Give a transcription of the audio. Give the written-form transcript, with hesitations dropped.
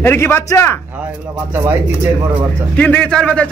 এটা কি বাচ্চা? হ্যাঁ, এগুলো বাচ্চা ভাই, 3-4 পরের বাচ্চা। 3 থেকে 4 বাচ্চা।